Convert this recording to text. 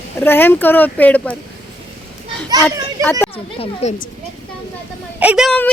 रहम करो पेड़ पर. आता थांब त्यांचं. एकदा मम्मी.